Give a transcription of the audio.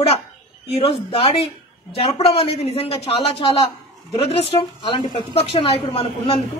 కూడా ఈరోజు దాడి జరపడం అనేది నిజంగా చాలా చాలా దురదృష్టం. అలాంటి ప్రతిపక్ష నాయకుడు మనకు ఉన్నందుకు.